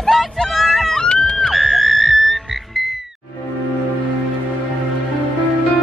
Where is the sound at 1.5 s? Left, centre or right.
Centre.